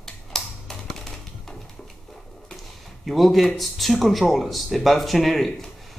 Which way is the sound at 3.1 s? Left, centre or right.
Centre.